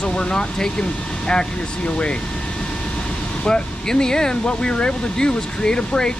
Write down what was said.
So we're not taking accuracy away. But in the end, what we were able to do was create a break.